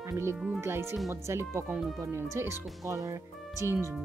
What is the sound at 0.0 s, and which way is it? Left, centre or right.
Speech, right.